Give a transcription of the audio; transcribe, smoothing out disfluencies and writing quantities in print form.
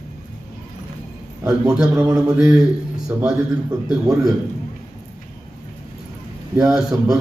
आज मोठ्या प्रमाणामध्ये समाजातील प्रत्येक वर्ग या संप्रदाय.